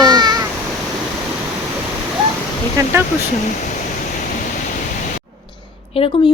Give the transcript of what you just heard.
এখানটাও খুব সুন্দর। এরকম।